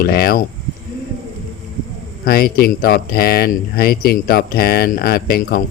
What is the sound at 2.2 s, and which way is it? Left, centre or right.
Speech, left.